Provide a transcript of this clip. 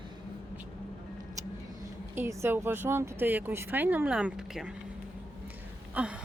I zauważyłam tutaj jakąś fajną lampkę. O.